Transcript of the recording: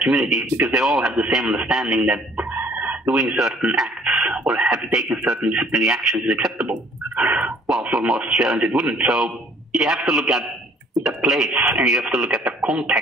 Community, because they all have the same understanding that doing certain acts or have taken certain disciplinary actions is acceptable. Well, for most Australians it wouldn't. So you have to look at the place and you have to look at the context.